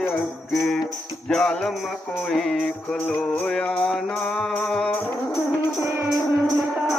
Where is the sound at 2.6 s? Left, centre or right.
Centre.